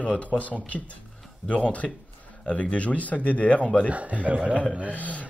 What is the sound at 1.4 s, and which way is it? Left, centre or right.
Speech, left.